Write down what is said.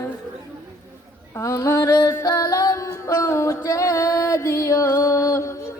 আমার সালাম পৌঁছে দিও।